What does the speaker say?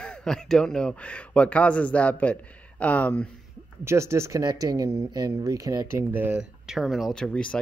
I don't know what causes that, but just disconnecting and reconnecting the terminal to